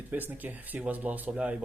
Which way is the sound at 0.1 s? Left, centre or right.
Right.